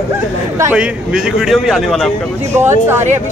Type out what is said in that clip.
कोई music video भी आने वाला है आपका? जी, बहुत सारे अभी।